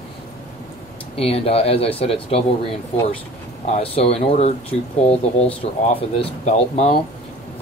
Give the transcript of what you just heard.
And as I said, it's double reinforced. So in order to pull the holster off of this belt mount,